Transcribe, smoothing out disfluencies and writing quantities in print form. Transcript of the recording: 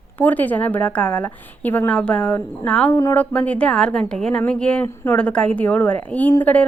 ಪೂರ್ತಿ ಜನ ಬಿಡೋಕ್ಕಾಗಲ್ಲ. ಇವಾಗ ನಾವು ನೋಡೋಕೆ ಬಂದಿದ್ದೆ 6 ಗಂಟೆಗೆ, ನಮಗೆ ನೋಡೋದಕ್ಕಾಗಿದ್ದು 7:30. ಹಿಂದ್ಗಡೆ.